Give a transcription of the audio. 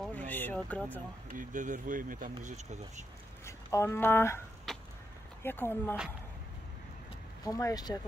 Boże, się ogrodzą. I denerwuje mnie ta muzyczka zawsze. On ma... Jaką on ma? On ma jeszcze jakąś.